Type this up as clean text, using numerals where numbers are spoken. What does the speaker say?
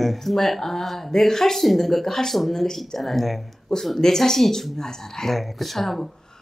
정말 아, 내가 할 수 있는 것과 할 수 없는 것이 있잖아요. 네. 그래서 내 자신이 중요하잖아요. 그 네, 그쵸. 사람은.